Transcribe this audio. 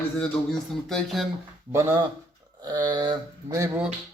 Sene 9. sınıftayken bana ne bu?